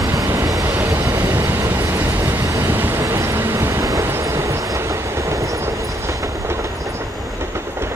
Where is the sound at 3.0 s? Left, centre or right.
Right.